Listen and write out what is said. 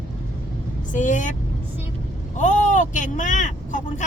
10 10 โอ้ เก่งมาก ขอบคุณค่ะ